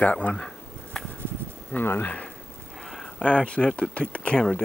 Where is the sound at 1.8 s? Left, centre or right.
Left.